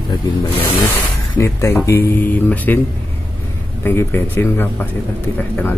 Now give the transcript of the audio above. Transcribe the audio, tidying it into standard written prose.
Bagian-bagiannya. Ini tangki mesin, tangki bensin kapasitas 3,5